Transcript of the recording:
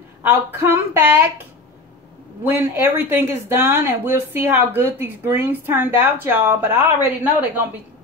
I'll come back when everything is done and we'll see how good these greens turned out, y'all. But I already know they're going to be